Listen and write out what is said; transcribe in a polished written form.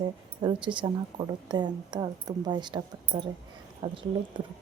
ರುಚಿ ಚೆನ್ನಾಗಿ ಕೊಡುತ್ತೆ ಅಂತ ತುಂಬ ಇಷ್ಟಪಡ್ತಾರೆ. ಅದರಲ್ಲೂ.